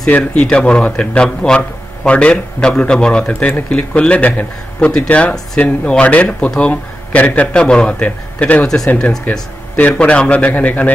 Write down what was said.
এর ইটা বড় হাতের, ওয়ার্ডের ডাব্লুটা বড় হাতের। তো এখানে ক্লিক করলে দেখেন প্রতিটা ওয়ার্ডের প্রথম ক্যারেক্টারটা বড় হাতের। তো এটাই হচ্ছে সেন্টেন্স কেস। তো এরপরে আমরা দেখেন এখানে।